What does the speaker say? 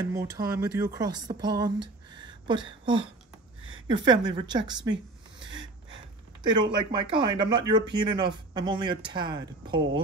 More time with you across the pond, but oh, your family rejects me. They don't like my kind. I'm not European enough. I'm only a tadpole.